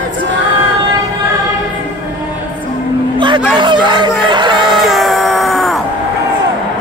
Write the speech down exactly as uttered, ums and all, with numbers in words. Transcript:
Let's go, Rangers! Yeah!